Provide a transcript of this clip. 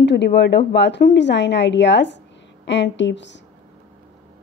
Into the world of bathroom design ideas and tips.